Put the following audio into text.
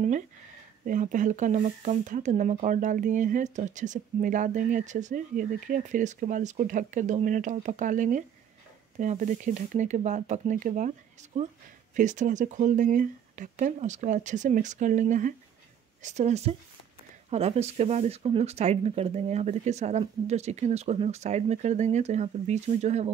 में। तो यहाँ पे हल्का नमक कम था तो नमक और डाल दिए हैं। तो अच्छे से मिला देंगे अच्छे से, ये देखिए। फिर इसके बाद इसको ढक कर 2 मिनट और पका लेंगे। तो यहाँ पे देखिए ढकने के बाद, पकने के बाद इसको फिर इस तरह से खोल देंगे ढक्कन और उसके बाद अच्छे से मिक्स कर लेना है इस तरह से। और अब इसके बाद इसको हम लोग साइड में कर देंगे। यहाँ पे देखिए सारा जो चिकन है उसको हम लोग साइड में कर देंगे। तो यहाँ पे बीच में जो है वो।